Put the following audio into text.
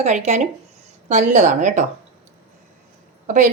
കഴിക്കാനും നല്ലതാണ് കേട്ടോ. അപ്പോൾ.